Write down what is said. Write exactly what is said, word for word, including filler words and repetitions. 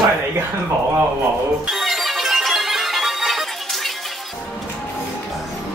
係你間房啊，好唔好？